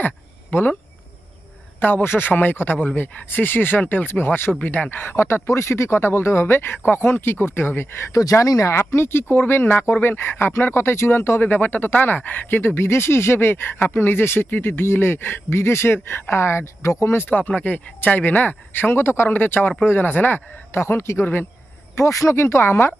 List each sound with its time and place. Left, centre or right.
0.5 s speech: left
1.8 s speech: left
5.1 s speech: left
8.1 s speech: left
8.7 s speech: left
11.4 s speech: left
17.2 s speech: left
20.8 s speech: left
21.9 s speech: left